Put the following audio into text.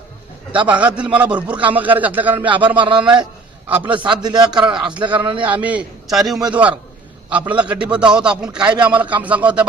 त्या भागातील मला भरपूर कामं करायची असल्या कारण मी आभार मानणार नाही. आपलं साथ दिल्या असल्या कारणाने आम्ही चारही उमेदवार आपल्याला कटिबद्ध आहोत. आपण काय बी आम्हाला काम सांगावं त्या.